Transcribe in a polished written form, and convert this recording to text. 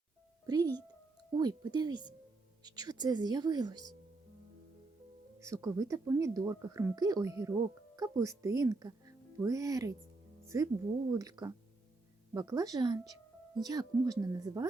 Привіт! Ой, подивись, що це з'явилось? Соковита помідорка, хрумкий огірок, капустинка, перець, цибулька, баклажанчик. Як можна назвати?